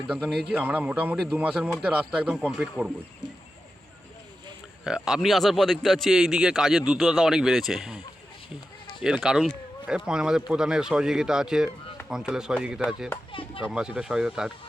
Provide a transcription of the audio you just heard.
সিদ্ধান্ত নিয়েছি, আমরা মোটামুটি 2 মাসের মধ্যে রাস্তা একদম কমপ্লিট করবই। হ্যাঁ, আপনি আসার পর দেখতে পাচ্ছি এইদিকে কাজের দ্রুততা অনেক বেড়েছে, এর কারণ? আমাদের প্রধানের সহযোগিতা আছে, অঞ্চলের সহযোগিতা আছে, গ্রামবাসীদের সহযোগিতা। তার।